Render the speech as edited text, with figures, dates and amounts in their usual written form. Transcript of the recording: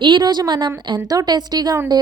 ఈరోజు మనం ఎంతో టేస్టీగా ఉండే